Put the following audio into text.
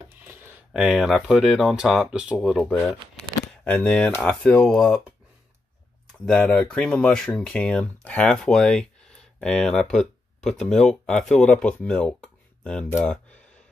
And I put it on top just a little bit. And then I fill up that cream of mushroom can halfway, and I put the milk, I fill it up with milk. And